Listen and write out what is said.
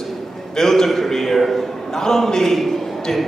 Built a career, not only did